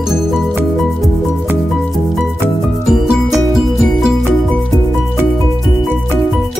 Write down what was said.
(no speech)